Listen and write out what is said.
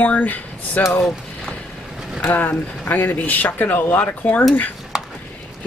So I'm going to be shucking a lot of corn.